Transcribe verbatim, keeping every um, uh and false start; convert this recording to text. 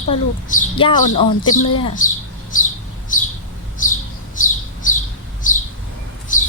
ปะลูกหญ้าอ่อนๆเต็มเลยอะ